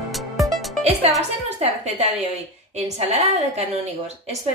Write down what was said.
Esta va a ser nuestra receta de hoy, ensalada de canónigos. Espero